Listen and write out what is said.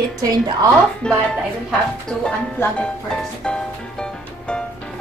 It turned off, but I will have to unplug it first.